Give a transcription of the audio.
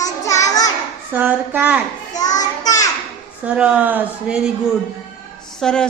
સજાવટ. સરકાર. સરકાર. સરસ, વેરી ગુડ, સરસ.